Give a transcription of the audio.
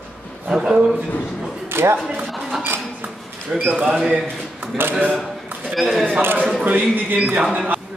Achtung. Ja. Günter Barney. Es hat auch schon Kollegen gegeben, die haben den.